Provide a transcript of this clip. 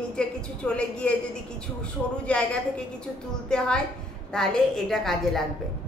নিচে কিছু চলে গিয়ে যদি কিছু সরু জায়গা থেকে কিছু তুলতে হয় তাহলে এটা কাজে লাগবে।